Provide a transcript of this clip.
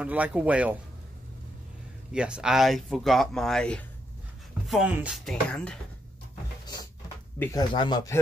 Like a whale. Yes, I forgot my phone stand because I'm a